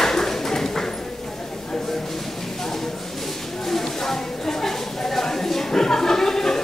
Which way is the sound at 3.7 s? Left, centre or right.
Centre.